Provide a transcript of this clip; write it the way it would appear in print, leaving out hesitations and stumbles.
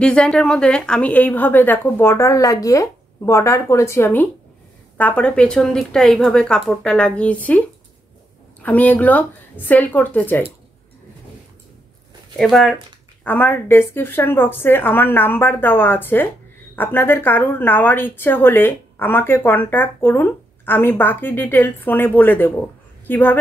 ডিজাইনটার মধ্যে আমি এইভাবে দেখো বর্ডার লাগিয়ে বর্ডার করেছি আমি, তারপরে পেছন দিকটা এইভাবে কাপড়টা লাগিয়েছি। আমি এগুলো সেল করতে চাই। এবার আমার ডেসক্রিপশন বক্সে আমার নাম্বার দেওয়া আছে, আপনাদের কারুর নেওয়ার ইচ্ছে হলে আমাকে কন্ট্যাক্ট করুন, আমি বাকি ডিটেল ফোনে বলে দেব কিভাবে।